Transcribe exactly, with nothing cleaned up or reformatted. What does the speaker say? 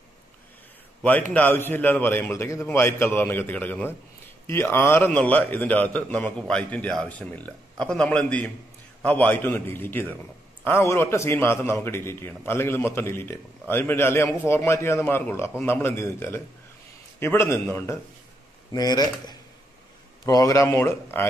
വൈറ്റിന്റെ ആവശ്യമില്ല എന്ന് പറയുമ്പോഴത്തേക്ക് ഇതിപ്പോൾ വൈറ്റ് കളറാണ് കത്തി കിടക്കുന്നത്. ഈ ആറ് എന്നുള്ള ഇതിന്റെ അകത്ത് നമുക്ക് വൈറ്റിന്റെ ആവശ്യമില്ല. അപ്പം നമ്മൾ എന്ത് ചെയ്യും? ആ വൈറ്റ് ഒന്ന് ഡിലീറ്റ് ചെയ്തിടണം. ആ ഒരു ഒറ്റ സീൻ മാത്രം നമുക്ക് ഡിലീറ്റ് ചെയ്യണം, അല്ലെങ്കിൽ ഇത് മൊത്തം ഡിലീറ്റ് ആയി പോകും. അതിന് വേണ്ടി അല്ലെങ്കിൽ നമുക്ക് ഫോർമാറ്റ് ചെയ്യാവുന്ന മാർഗ്ഗമുള്ളൂ. അപ്പം നമ്മൾ എന്ത് ചെയ്യുന്നത് വെച്ചാൽ ഇവിടെ നിന്നുകൊണ്ട് നേരെ പ്രോഗ്രാം മോഡ്.